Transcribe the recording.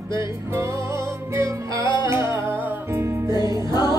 They hung him high. They hung.